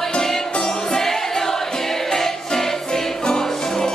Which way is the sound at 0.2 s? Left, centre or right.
Centre.